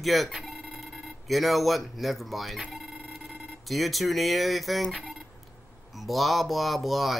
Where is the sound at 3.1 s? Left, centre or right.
Centre.